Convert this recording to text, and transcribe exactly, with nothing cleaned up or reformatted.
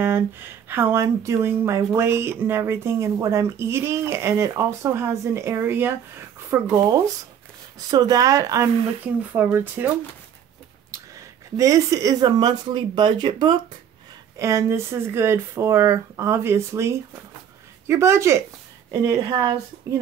And how I'm doing my weight and everything and what I'm eating. And it also has an area for goals. So that I'm looking forward to. This is a monthly budget book, and this is good for, obviously, your budget. And it has, you